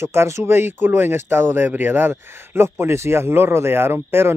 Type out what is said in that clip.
Chocar su vehículo en estado de ebriedad. Los policías lo rodearon, pero